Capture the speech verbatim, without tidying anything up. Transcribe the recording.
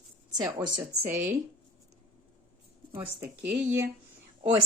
Це ось оцей. Ось такий є. Ось.